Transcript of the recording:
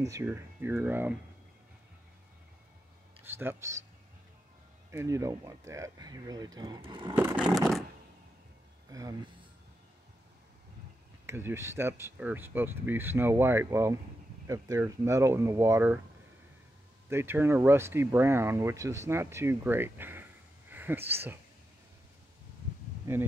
Your steps, and you don't want that. You really don't. Because your steps are supposed to be snow white. Well, if there's metal in the water, they turn a rusty brown, which is not too great. So,